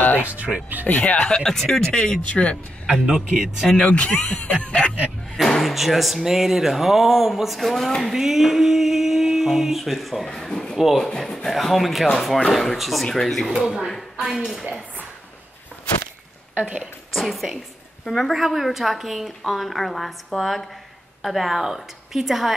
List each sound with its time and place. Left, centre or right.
0.2 s speech: right
0.8 s speech: left
1.1 s speech: centre
2.2 s speech: left
2.9 s a man's voice: centre
3.7 s speech: left
5.3 s speech: centre
10.5 s speech: centre
10.8 s speech: centre
11.1 s a man's voice: centre
16.5 s a woman's voice: right
17.1 s speech: centre